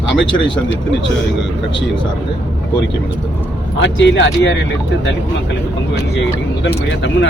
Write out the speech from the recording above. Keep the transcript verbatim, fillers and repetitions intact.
அமைச்சரை சந்தித்து நிச்சயம் எங்கள் கட்சியின் சார்பில் கோரிக்கை மனு தருவோம். ஆட்சியில் அதிகாரிகள் இருந்து தலித் மக்களுக்கு பங்கு வேணும்னு கேட்குறீங்க. முதல் முறையாக தமிழ்நாடு.